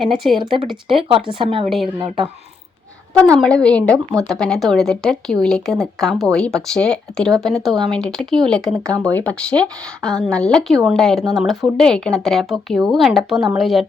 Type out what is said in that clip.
എന്നെ ചേർത്ത് പിടിച്ചിട്ട് കുറച്ച് സമയം അവിടെ ഇരുന്നു കേട്ടോ. അപ്പോൾ നമ്മൾ വീണ്ടും മുത്തപ്പനെ തൊഴുതിട്ട് ക്യൂവിലേക്ക് നിൽക്കാൻ പോയി. പക്ഷേ തിരുവപ്പനെ തൊഴാൻ വേണ്ടിയിട്ട് ക്യൂവിലേക്ക് നിൽക്കാൻ പോയി. പക്ഷേ നല്ല ക്യൂ ഉണ്ടായിരുന്നു. നമ്മൾ ഫുഡ് കഴിക്കണത്രേ. അപ്പോൾ ക്യൂ കണ്ടപ്പോൾ നമ്മൾ വിചാരിച്ചു.